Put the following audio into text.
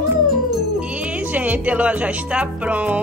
E, gente, ela já está pronta.